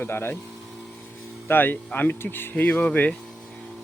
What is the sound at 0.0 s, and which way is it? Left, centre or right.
Speech, left.